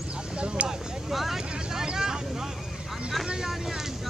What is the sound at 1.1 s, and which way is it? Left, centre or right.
Vehicle, centre.